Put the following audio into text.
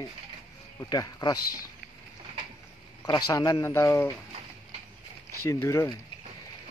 Udah cross sanen atau sinduro.